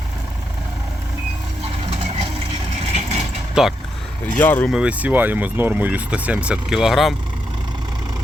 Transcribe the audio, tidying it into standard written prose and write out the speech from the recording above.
Так, яру ми висіваємо з нормою 170 кг.